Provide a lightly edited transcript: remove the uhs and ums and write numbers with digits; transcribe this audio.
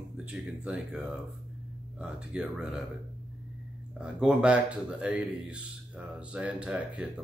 That you can think of to get rid of it. Going back to the 80s, Zantac hit the